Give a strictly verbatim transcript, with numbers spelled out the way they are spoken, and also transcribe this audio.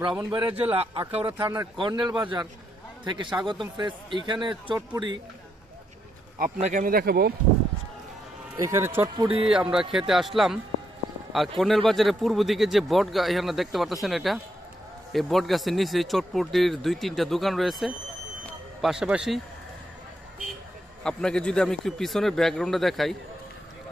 ব্রাহ্মণবাড়িয়া জেলা আখাউড়া থানার কর্নেল বাজার থেকে স্বাগতম ফ্রেশ। এখানে চটপটি আপনাকে আমি দেখাবো। এখানে চটপটি আমরা খেতে আসলাম। আর কর্নেল বাজারের পূর্ব দিকে যে বট গাছ এখানে দেখতে পাচ্ছেন, এটা এই বট গাছের নিচে চটপটির দুই তিনটা দোকান রয়েছে। পাশাপাশি আপনাকে যদি আমি একটু পিছনের ব্যাকগ্রাউন্ডটা দেখাই।